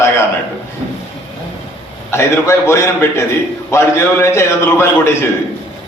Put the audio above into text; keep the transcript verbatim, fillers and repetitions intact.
లాగా అన్నట్టు. ఐదు రూపాయలు భోజనం పెట్టేది, వాడి జేబులో నుంచి ఐదు వందల రూపాయలు కొట్టేసేది.